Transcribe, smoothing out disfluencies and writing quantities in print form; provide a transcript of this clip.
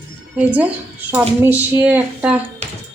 এই যে সব মিশিয়ে একটা।